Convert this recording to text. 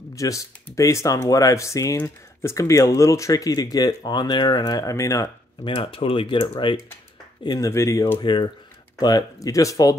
Just based on what I've seen, this can be a little tricky to get on there, and I may not totally get it right in the video here, but you just fold